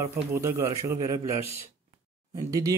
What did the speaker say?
Arpa buğda qarışığı verə bilərsiniz. Dediyim